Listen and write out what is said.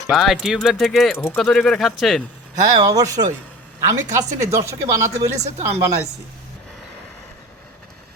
ভাই, টিউবলাইট থেকে হুক্কা তৈরি করে খাচ্ছেন? হ্যাঁ অবশ্যই, আমি খাচ্ছি না, দর্শকে বানাতে বলেছে তো আমি বানাইছি।